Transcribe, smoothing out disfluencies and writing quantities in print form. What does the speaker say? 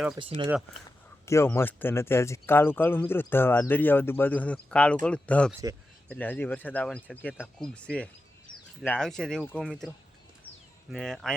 પછીનો જો કેવો મસ્ત ને અત્યારે હજી કાળું કાળું મિત્રો ધબ, આ દરિયા બાજુ કાળું કાળું ધબ છે, એટલે હજી વરસાદ આવવાની શક્યતા ખૂબ છે, એટલે આવશે જ એવું કહું મિત્રો. ને અહીંયા.